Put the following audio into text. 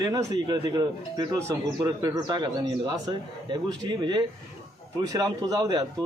नसतं इकडं तिकडं पेट्रोल संपून परत पेट्रोल टाकायचं आणि येणं. असं या गोष्टी म्हणजे तुळशीराम तो जाऊ द्या तो.